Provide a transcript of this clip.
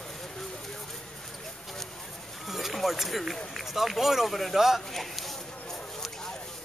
Look at Martiri. Stop going over there, dog.